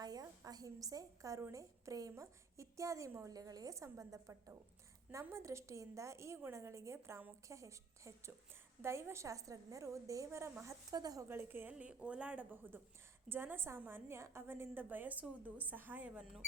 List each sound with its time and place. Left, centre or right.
0.0 s a sound: right
1.5 s a woman's voice: right
10.2 s a woman's voice: right
10.9 s speech: right
11.3 s a woman's voice: right
11.7 s a woman's voice: centre